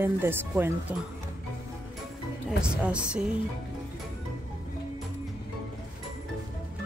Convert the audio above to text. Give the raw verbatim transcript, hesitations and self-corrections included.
En descuento. Es así.